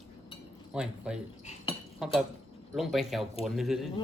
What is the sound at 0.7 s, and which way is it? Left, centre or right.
Speech, centre.